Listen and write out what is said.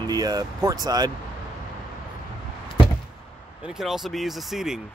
The port side. And it can also be used as seating.